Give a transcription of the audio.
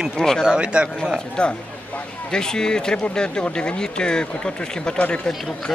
Simplu, dar uite acum. Da. Deci treburile au devenit cu totul schimbătoare pentru că.